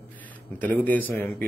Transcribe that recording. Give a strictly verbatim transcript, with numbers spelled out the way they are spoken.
Telugu Desam MP.